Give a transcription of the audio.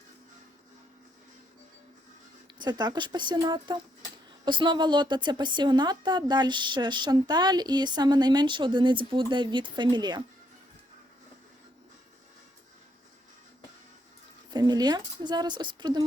Це також пасіоната. Основа лота — це пасіоната, далі Шанталь і саме найменше одиниць буде від Фемілія. Фемілія зараз ось продемонструю.